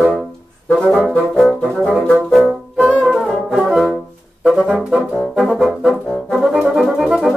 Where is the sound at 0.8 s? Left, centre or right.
Centre.